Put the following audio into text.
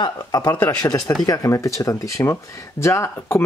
A parte la scelta estetica che a me piace tantissimo, già come